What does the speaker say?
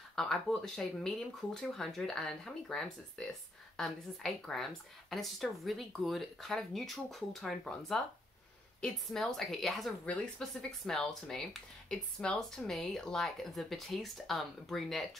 I bought the shade Medium Cool 200, and how many grams is this? This is 8 grams, and it's just a really good kind of neutral cool tone bronzer. It smells, okay, it has a really specific smell to me. It smells to me like the Batiste Brunette.